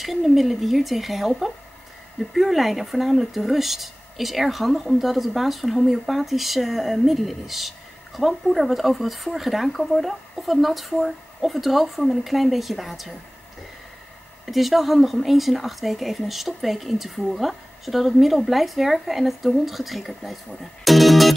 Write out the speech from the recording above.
Verschillende middelen die hiertegen helpen. De puurlijn en voornamelijk de rust is erg handig omdat het op basis van homeopathische middelen is. Gewoon poeder wat over het voer gedaan kan worden, of wat nat voer, of het droog voer met een klein beetje water. Het is wel handig om eens in de 8 weken even een stopweek in te voeren, zodat het middel blijft werken en het de hond getriggerd blijft worden.